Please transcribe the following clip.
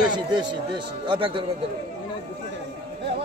দেশি দেশি দেশি। ব্যাগ ধরো, ব্যাগ ধরো।